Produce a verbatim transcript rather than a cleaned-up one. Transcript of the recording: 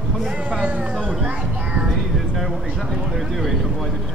Hundreds of thousands of soldiers, they needed to know what, exactly what they were doing, otherwise it just